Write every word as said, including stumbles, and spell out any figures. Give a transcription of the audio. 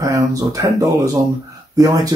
pounds or ten dollars on the item.